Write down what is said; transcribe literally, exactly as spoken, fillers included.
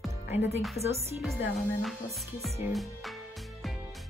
Ainda tem que fazer os cílios dela, né? Não posso esquecer.